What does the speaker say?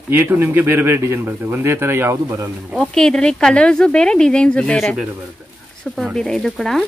A2 ನಿಮಗೆ ಬೇರೆ ಬೇರೆ ಡಿಸೈನ್ ಬರುತ್ತೆ, ಒಂದೇ ತರ ಯಾವುದು ಬರಲ್ಲ ನಿಮಗೆ. ಓಕೆ, ಇದರಲ್ಲಿ ಕಲರ್ಸು ಬೇರೆ, ಡಿಸೈನ್ಸು ಬೇರೆ ಬೇರೆ ಬರುತ್ತೆ. ಸೂಪರ್ ಇದೆ ಇದು ಕೂಡ.